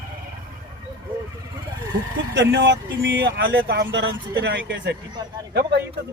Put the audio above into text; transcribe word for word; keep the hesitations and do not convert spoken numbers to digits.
खूप खूप धन्यवाद, तुम्ही आलेत आमदारांचं तरी ऐकायसाठी. हे बघा इथं.